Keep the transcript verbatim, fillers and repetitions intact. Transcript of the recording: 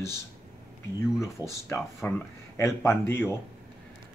Beautiful stuff from El Pandillo.